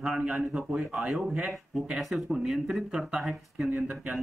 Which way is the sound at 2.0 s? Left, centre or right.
Centre.